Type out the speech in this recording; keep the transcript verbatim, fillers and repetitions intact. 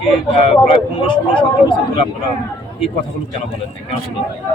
আহ, প্রায় পনেরো ষোলো সতেরো বছর ধরে আপনারা এই কথাগুলো কেন বলেন নাই, কেন বলেন নাই?